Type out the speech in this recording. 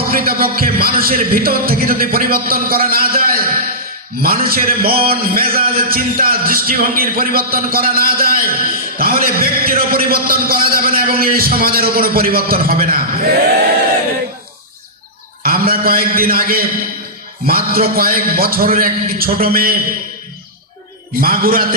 প্রকৃতপক্ষে মানুষের ভিতর থেকে যদি পরিবর্তন করা না যায়, মানুষের মন, মেজাজ, চিন্তা, দৃষ্টিভঙ্গির পরিবর্তন করা না যায়, তাহলে ব্যক্তিরও পরিবর্তন করা যাবে না এবং এই সমাজেরও কোনো পরিবর্তন হবে না। আমরা কয়েকদিন আগে মাত্র কয়েক বছরের একটি ছোট মেয়ে মাগুরাতে।